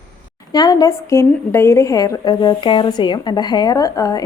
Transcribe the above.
ഞാൻ എന്റെ skin daily hair care ചെയ്യും. എന്റെ ഹെയർ.